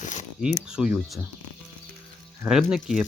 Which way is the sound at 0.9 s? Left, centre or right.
Centre.